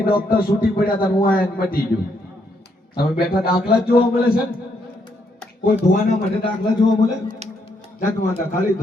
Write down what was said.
Doctor છૂટી પડ્યા હતા, હું આયા મટી ગયું. તમે બેઠા દાખલા જ જોવા મળે છે ને? કોઈ ભુવાના માટે દાખલા જોવા મળે? નથી માનતા ખાલી.